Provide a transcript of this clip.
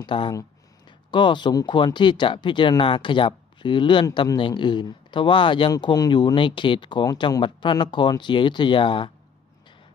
ต่างๆ ก็สมควรที่จะพิจารณาขยับหรือเลื่อนตำแหน่งอื่น ทว่ายังคงอยู่ในเขตของจังหวัดพระนครศรีอยุธยา